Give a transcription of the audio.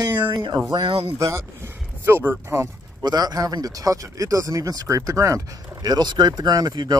Tearing around that filbert pump without having to touch it. It doesn't even scrape the ground. It'll scrape the ground if you go